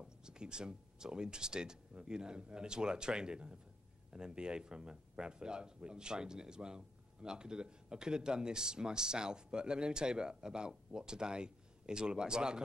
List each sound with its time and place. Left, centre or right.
0.2 s a man's voice: right